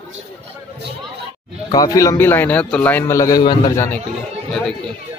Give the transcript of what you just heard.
काफ़ी लंबी लाइन है, तो लाइन में लगे हुए अंदर जाने के लिए। ये देखिए।